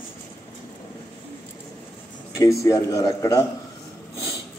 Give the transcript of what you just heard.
కేసీఆర్ గారు అక్కడ.